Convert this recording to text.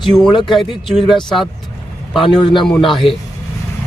ची ओळख आहे ती 24/7 पाणी योजना म्हणून आहे.